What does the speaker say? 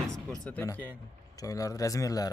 Kesib ko'rsatay keyin. Joylari, razmerlari.